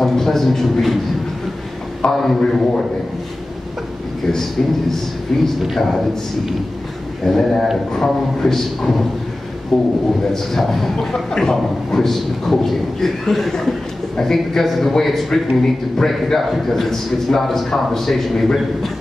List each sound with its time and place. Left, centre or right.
0.0 s speech: centre
2.0 s speech: centre
5.3 s a man's voice: centre
9.7 s a man's voice: centre
10.3 s a man's voice: centre